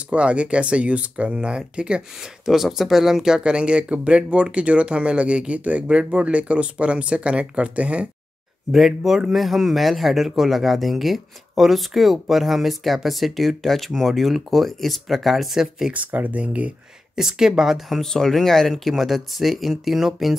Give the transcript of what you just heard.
इसको आगे कैसे यूज़ करना है। ठीक है, तो सबसे पहले हम क्या करेंगे, एक ब्रेडबोर्ड की ज़रूरत हमें लगेगी। तो एक ब्रेडबोर्ड लेकर उस पर हम इसे कनेक्ट करते हैं। ब्रेडबोर्ड में हम मेल हेडर को लगा देंगे और उसके ऊपर हम इस capacitive touch module को इस प्रकार से फिक्स कर देंगे। इसके बाद हम सोल्डरिंग आयरन की मदद से इन तीनों पिन्स